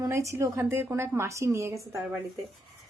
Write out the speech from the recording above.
মনে হয় ছিল, ওখান থেকে কোনো এক মাসি নিয়ে গেছে তার বাড়িতে।